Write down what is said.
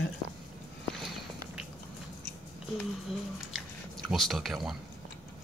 We'll still get one.